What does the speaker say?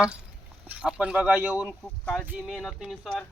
आपण बघा येऊन खूप काळजी मेहनतीनुसार.